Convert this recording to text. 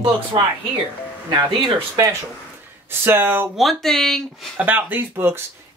Books right here. Now these are special. So one thing about these books